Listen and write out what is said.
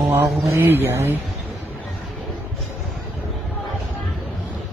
Hago por ella, ¿eh?